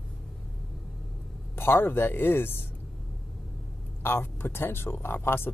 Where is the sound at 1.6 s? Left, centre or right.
Left.